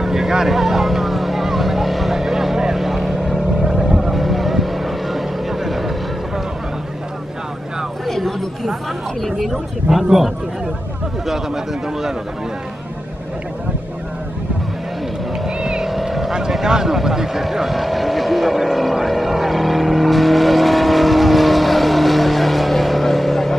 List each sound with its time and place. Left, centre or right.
0.0 s vehicle: centre
8.1 s chatter: centre
9.5 s speech: centre
15.6 s boat: centre
15.9 s vehicle: centre
16.5 s speech: centre
19.0 s vehicle: centre